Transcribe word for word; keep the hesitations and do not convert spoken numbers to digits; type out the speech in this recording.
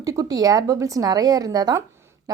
குட்டி குட்டி ஏர் பபிள்ஸ் நிறைய இருந்தால் தான்.